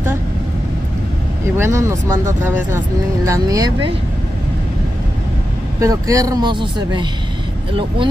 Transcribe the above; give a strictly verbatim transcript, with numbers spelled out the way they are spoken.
Y bueno, nos manda otra vez la, la nieve. Pero qué hermoso se ve. Lo único.